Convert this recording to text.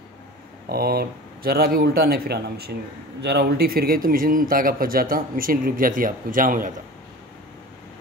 और ज़रा भी उल्टा नहीं फिराना मशीन, ज़रा उल्टी फिर गई तो मशीन धागा फंस जाता, मशीन रुक जाती है, आपको जाम हो जाता।